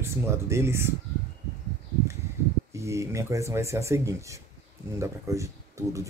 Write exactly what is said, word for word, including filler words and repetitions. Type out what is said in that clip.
Simulado deles. E minha correção vai ser a seguinte. Não dá pra corrigir tudo de